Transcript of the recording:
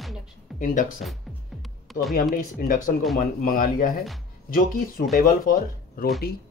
Induction. तो अभी हमने इस इंडक्शन को मंगा लिया है जो कि सूटेबल फॉर roti.